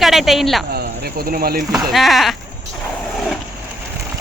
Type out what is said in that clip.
అయితే ఇంట్లో. రేపు పొద్దున మళ్ళీ వినిపిస్తుంది.